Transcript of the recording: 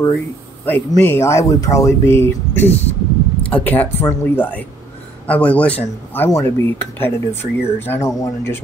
Like me, I would probably be a cat-friendly guy. I'm like, listen, I want to be competitive for years. I don't want to just